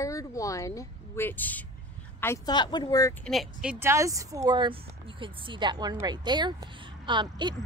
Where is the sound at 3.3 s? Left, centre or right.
Centre.